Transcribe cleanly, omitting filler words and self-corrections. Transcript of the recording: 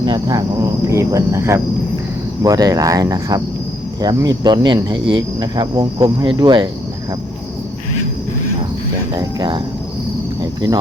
แนวทางของหลวงพี่เพิ่นนะครับ บ่ได้หลายนะครับ แถมมีตัวเน้นให้อีกนะครับ วงกลมให้ด้วยนะครับ จังใดก็ ให้พี่น้อง